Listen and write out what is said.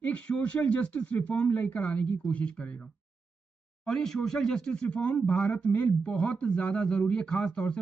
एक social justice reform लेकर आने की कोशिश करेगा। और ये social justice reform Bharat में बहुत ज़्यादा ज़रूरी है, खास तौर से।